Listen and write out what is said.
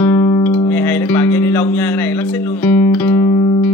Nghe hay đó các bạn, dây ni lông nha, cái này lắc xích luôn.